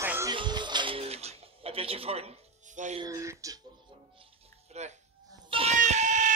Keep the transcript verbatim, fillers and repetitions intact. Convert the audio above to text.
Fired. I beg your pardon? Fired. But I.